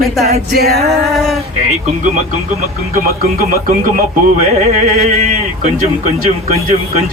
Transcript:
ஏய் குங்கும குங்கும குங்கும குங்கும குங்கும பூவே, கொஞ்சம் கொஞ்சம் கொஞ்சம் கொஞ்சம்.